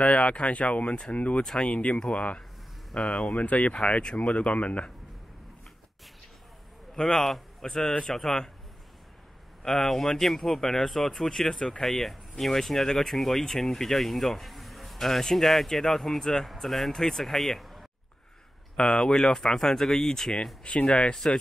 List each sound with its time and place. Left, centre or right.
0.0 s speech: left
3.3 s speech: left
4.0 s speech: left
7.0 s speech: centre
9.6 s speech: centre
18.8 s speech: centre
20.6 s speech: left
21.1 s speech: centre